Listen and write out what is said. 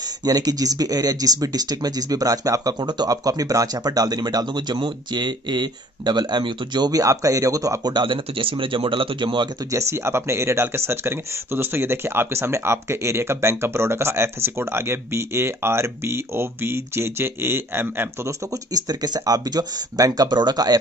यानी कि जिस भी एरिया, जिस भी डिस्ट्रिक्ट में, जिस भी ब्रांच में आपका अकाउंट हो तो आपको अपनी ब्रांच यहाँ पर डाल देनी। मैं डाल दूंगा जम्मू JAMMU। तो जो भी आपका एरिया होगा तो आपको डाल देना। तो जैसे मैंने जम्मू डाला तो जम्मू आ गया। तो जैसे ही आप अपने एरिया डाल के सर्च करेंगे तो दोस्तों ये देखिए आपके सामने आपके एरिया का बैंक ऑफ बड़ौदा का IFSC code आ गया BARBOVJJAMM। तो दोस्तों कुछ इस तरीके से आप भी जो बैंक ऑफ बड़ौदा का।